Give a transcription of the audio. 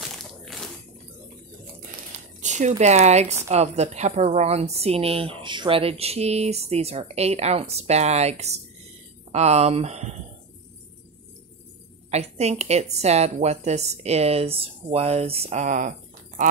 Two bags of the pepperoncini shredded cheese. These are 8-ounce bags. I think it said what this is was